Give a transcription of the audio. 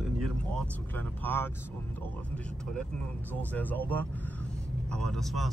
In jedem Ort so kleine Parks und auch öffentliche Toiletten und so, sehr sauber. Aber das war's.